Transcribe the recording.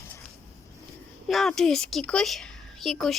No, tu jest Kikuś. Kikuś.